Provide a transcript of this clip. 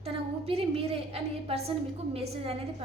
తన ఊపిరి మీరే అని ఈ పర్సన్ మీకు మెసేజ్ అనేది.